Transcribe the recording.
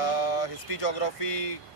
History, geography.